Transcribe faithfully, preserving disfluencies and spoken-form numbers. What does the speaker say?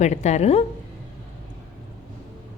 పెడతారు.